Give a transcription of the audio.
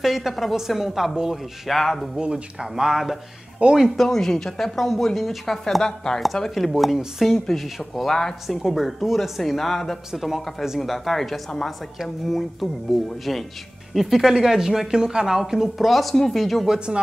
Perfeita para você montar bolo recheado, bolo de camada, ou então, gente, até para um bolinho de café da tarde. Sabe aquele bolinho simples de chocolate, sem cobertura, sem nada, para você tomar um cafezinho da tarde? Essa massa aqui é muito boa, gente. E fica ligadinho aqui no canal que no próximo vídeo eu vou te ensinar